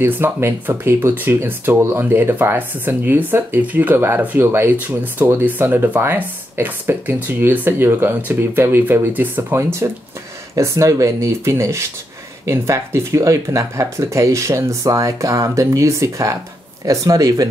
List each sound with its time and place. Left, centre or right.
0.0 s speech: right
9.6 s speech: right